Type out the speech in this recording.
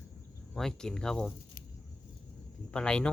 ห้อยกินครับผม เป็นปลาไหลน้อย